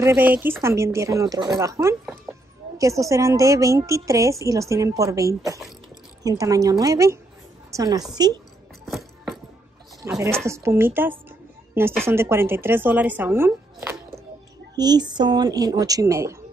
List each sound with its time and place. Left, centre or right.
0.0 s a woman's voice: centre
8.8 s music: centre
10.0 s a woman's voice: centre
14.8 s a woman's voice: centre